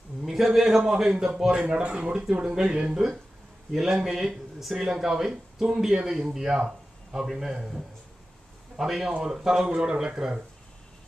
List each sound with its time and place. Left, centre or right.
0.2 s speech: centre
3.7 s speech: centre